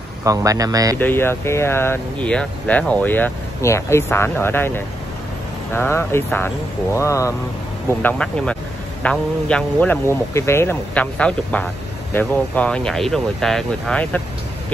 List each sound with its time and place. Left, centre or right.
0.2 s speech: centre
0.9 s a man's voice: centre